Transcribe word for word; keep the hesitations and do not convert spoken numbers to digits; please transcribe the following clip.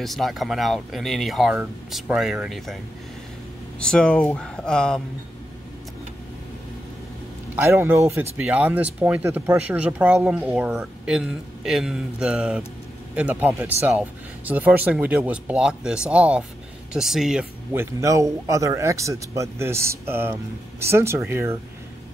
It's not coming out in any hard spray or anything. So um, I don't know if it's beyond this point that the pressure is a problem or in in the in the pump itself. So the first thing we did was block this off to see if with no other exits but this um, sensor here,